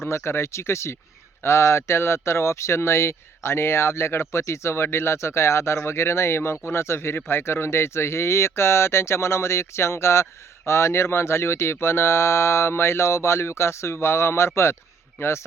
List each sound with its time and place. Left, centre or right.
0.1 s speech: left